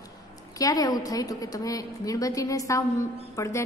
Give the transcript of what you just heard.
ક્યારે એવું થાય? તો કે તમે મીણબત્તીને સાવ પડદા.